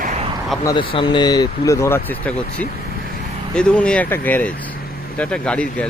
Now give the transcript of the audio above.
আপনাদের সামনে তুলে ধরার চেষ্টা করছি। এই দেখুন, এই একটা গ্যারেজ, এটা একটা গাড়ির গ্যারেজ।